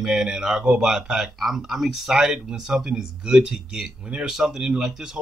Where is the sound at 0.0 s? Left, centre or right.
Centre.